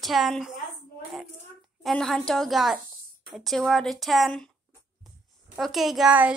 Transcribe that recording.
10. And Hunter got a 2 out of 10. Okay, guys.